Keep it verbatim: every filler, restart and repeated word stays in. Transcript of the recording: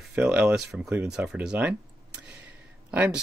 Phil Ellis from Cleveland Software Design. I'm just